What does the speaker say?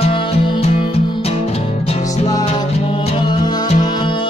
Just like moonlight.